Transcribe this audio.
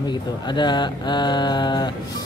Gitu. Ada.